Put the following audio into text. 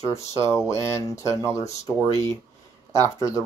Or so into another story after the